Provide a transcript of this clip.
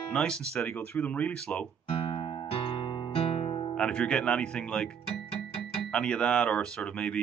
Nice and steady, go through them really slow. And if you're getting anything like any of that, or sort of maybe